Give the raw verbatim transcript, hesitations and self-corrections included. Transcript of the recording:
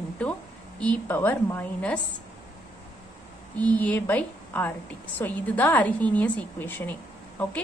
Into e power minus E A by R T. So இதுதான் Arrhenius ஈக்குவேஷனே. Okay.